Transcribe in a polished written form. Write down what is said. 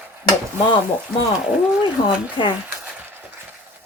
หมกหม้อหมกหม้อ โอ้ยหอมค่ะ